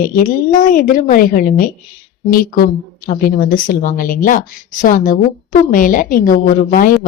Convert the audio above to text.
எல்லா எதிர்மறைகளுமே நீக்கும் அப்படின்னு வந்து சொல்லுவாங்க இல்லைங்களா? ஸோ அந்த உப்பு மேல நீங்க ஒரு வாய்.